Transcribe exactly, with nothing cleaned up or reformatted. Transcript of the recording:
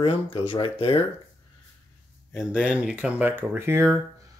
Room goes right there. And then you come back over here.